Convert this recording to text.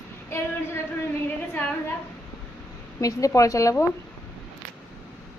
এর মেশিনটা পরে চালাবো।